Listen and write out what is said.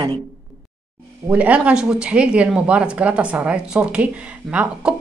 والآن غنشوفوا التحليل ديال مباراة غلطة سراي التركي مع.